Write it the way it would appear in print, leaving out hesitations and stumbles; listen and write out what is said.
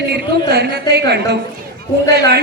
நிற்கும் தருணத்தை கண்டோம். உங்கள்.